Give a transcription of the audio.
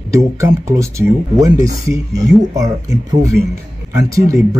They will come close to you when they see you are improving until they